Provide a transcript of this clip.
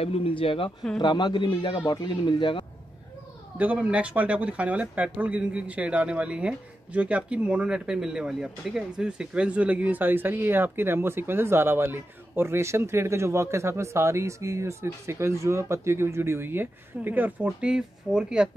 Blue मिल जाएगा, Rama green मिल जाएगा, bottle green मिल जाएगा। देखो ma'am next quality आपको दिखाने वाले पेट्रोल ग्रीन की शेड आने वाली है, जो कि आपकी मोनोनेट पे मिलने वाली है आपको, ठीक है। इसमें जो सीक्वेंस जो लगी हुई है सारी सारी, ये आपकी रेम्बो सीक्वेंस है ज़ारा वाली, और रेशम थ्रेड के जो वर्क के साथ में सारी इसकी जो सीक्वेंस जो है पत्तियों की जुड़ी हुई है, ठीक है। और 44 की आपकी।